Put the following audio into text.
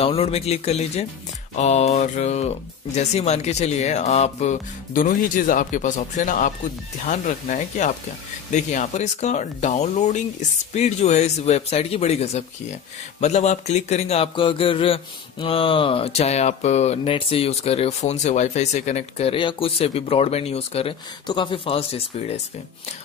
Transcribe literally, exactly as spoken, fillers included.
Download में click कर लीजिए और जैसे ही मान के चलिए आप दोनों ही चीज़ आपके पास ऑप्शन है, आपको ध्यान रखना है कि आप क्या, देखिए यहाँ पर इसका डाउनलोडिंग स्पीड जो है इस वेबसाइट की बड़ी गजब की है। मतलब आप क्लिक करेंगे, आपका अगर चाहे आप नेट से यूज़ कर रहे हो, फ़ोन से, वाईफाई से कनेक्ट कर रहे हो या कुछ से भी ब्रॉडबैंड यूज़ कर रहे हो, तो काफ़ी फास्ट स्पीड है इस पर।